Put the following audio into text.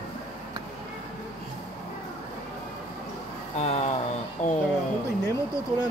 あー。だから本当に根元取ら